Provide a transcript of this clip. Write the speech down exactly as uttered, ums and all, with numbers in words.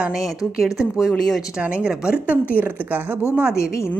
தூக்கி எடுத்துன்னு போய் ஒளிய வச்சுட்டானேங்கிற வருத்தம் தீர்றதுக்காக பூமாதேவி.